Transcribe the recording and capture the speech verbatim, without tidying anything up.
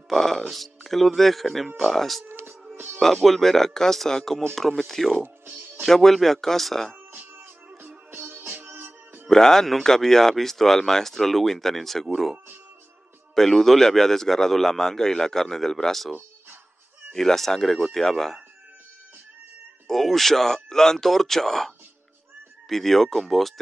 Paz, que lo dejen en paz. Va a volver a casa como prometió. Ya vuelve a casa. Bran nunca había visto al maestro Luwin tan inseguro. Peludo le había desgarrado la manga y la carne del brazo, y la sangre goteaba. ¡Osha, la antorcha!, pidió con voz.